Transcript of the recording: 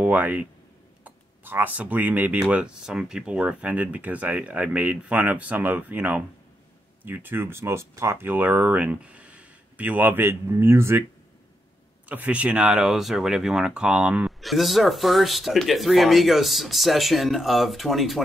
I possibly maybe was some people were offended because I made fun of some of, you know, YouTube's most popular and beloved music aficionados or whatever you want to call them. This is our first Three Amigos session of 2020.